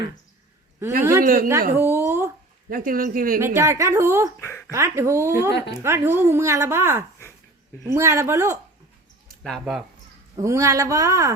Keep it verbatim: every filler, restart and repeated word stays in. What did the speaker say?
ยังจึงเหลือง กัดหู ยังจึงเรื่องจึงเรื่อง แม่จอยกัดหูกัดหูกัดหูหูเมื่อละบ่ หูเมื่อละบ่ลูก ลาบอก หูเมื่อละบ่